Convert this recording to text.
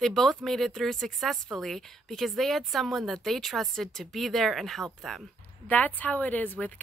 They both made it through successfully because they had someone that they trusted to be there and help them. That's how it is with